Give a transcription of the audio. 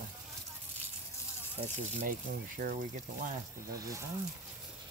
This is making sure we get the last of everything.